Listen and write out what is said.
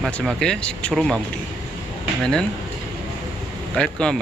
마지막에 식초로 마무리 하면은 깔끔한.